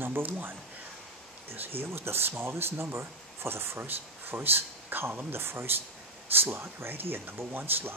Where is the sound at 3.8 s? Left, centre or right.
Right.